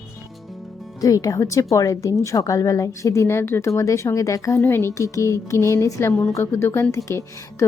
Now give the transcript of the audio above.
তো এটা হচ্ছে পরের দিন সকালবেলায়। সেদিন আর তোমাদের সঙ্গে দেখানো হয়নি কী কী কিনে এনেছিলাম মনু কাকুর দোকান থেকে। তো।